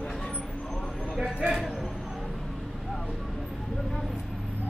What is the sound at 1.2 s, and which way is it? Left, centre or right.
Speech, centre.